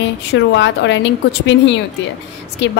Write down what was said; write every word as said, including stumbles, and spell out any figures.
शुरुआत और एंडिंग कुछ भी नहीं होती है। इसके बाद।